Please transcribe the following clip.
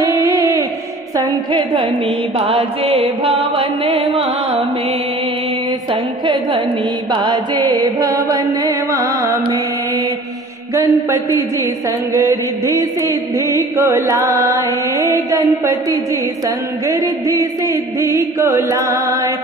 में, शंख ध्वनि बाजे भवनवा में, शंख ध्वनि बाजे भवनवा में। गणपति जी संग रिद्धि सिद्धि को लाए, गणपति जी संग रिद्धि सिद्धि को लाए।